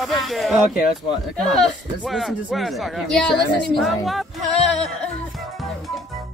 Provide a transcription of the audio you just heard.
Okay, let's watch. Come on, let's listen to some music. I can't reach it. Yeah, listen to music. There we go.